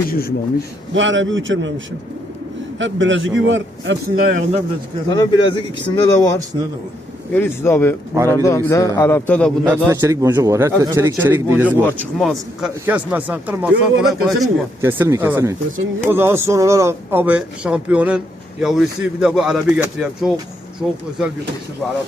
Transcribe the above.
Hiç uçmamış. Bu Arabi uçurmamışım. Hep bileziği var. Hepsinde ayağında bilezikleri var. Sana bilezik ikisinde de var. Hepsinde de var. Görüyorsunuz abi. Bunlarda Arabi de bile, Arap'ta da bunda da. Hepsinde çelik boncuk var. Hepsinde çelik bilezik var. Çıkmaz. Kesmezsen, kırmazsan kolay Yok, valla kesilmiyor. kolay çıkmaz. Kesilmiyor, kesilmiyor. Kesilmiyor. O zaman son olarak abi şampiyonun yavrusu bir de bu Arabi getireyim. Çok çok özel bir kuştur bu Arap.